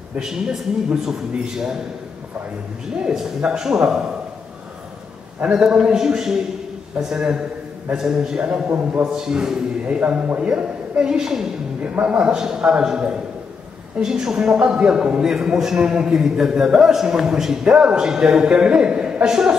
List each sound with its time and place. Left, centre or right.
0.2 s a man's voice: centre
3.0 s a man's voice: centre
5.5 s a man's voice: centre
8.6 s a man's voice: right
9.0 s a man's voice: centre
11.8 s a man's voice: right